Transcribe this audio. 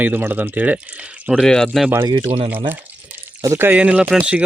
ಇದು ಮಾಡೋದಂತೇಳಿ ನೋಡ್ರಿ, ಅದನ್ನೇ ಬಾಳಿಗೆ ಇಟ್ಕೊಂಡೆ ನಾನು. ಅದಕ್ಕೆ ಏನಿಲ್ಲ ಫ್ರೆಂಡ್ಸ್, ಈಗ.